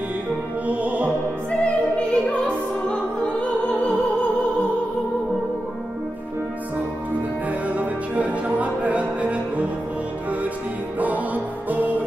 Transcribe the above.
Sing me your sorrow. Sung to the bell of a churchyard bell in a doleful dirge ding dong. Oh,